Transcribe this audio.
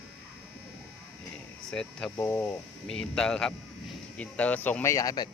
นี่เซตเทอร์โบมีอินเตอร์ครับ อินเตอร์ทรงไม่ย้ายแบต